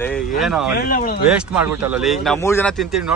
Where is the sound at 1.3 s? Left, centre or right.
Centre.